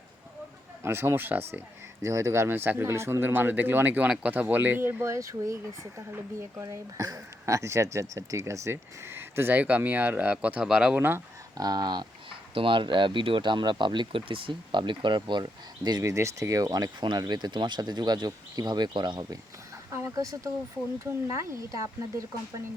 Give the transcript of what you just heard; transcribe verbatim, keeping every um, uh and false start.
মানে সমস্যা আছে যে হয়তো গার্মেন্টস চাকরি করলে সুন্দর মানুষ দেখলে অনেকে অনেক কথা বলে। বিয়ের বয়স হয়ে গেছে, তাহলে বিয়ে করাই ভালো। আচ্ছা আচ্ছা আচ্ছা, ঠিক আছে। তো যাই হোক, আমি আর আহ, কথা বাড়াবো না। আহ, তোমার আহ, ভিডিওটা আমরা পাবলিক করতেছি। পাবলিক করার পর দেশ বিদেশ থেকে অনেক ফোন আসবে। তো তোমার সাথে যোগাযোগ কিভাবে করা হবে? আমার কাছে তো ফোন টোন নাই, এটা আপনাদের কোম্পানির।